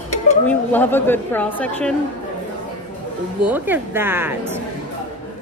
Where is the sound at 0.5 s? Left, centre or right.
Centre.